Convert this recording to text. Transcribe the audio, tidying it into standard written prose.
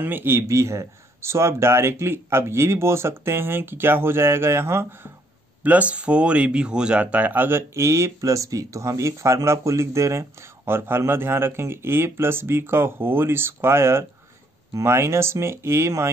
में AB है। सो आप डायरेक्टली अब ये भी बोल सकते हैं कि क्या हो जाएगा यहाँ plus 4ab हो जाता है अगर a plus B. तो हम एक फार्मूला आपको लिख दे रहे हैं और फार्मूला ध्यान रखेंगे, a plus B का whole square minus में a।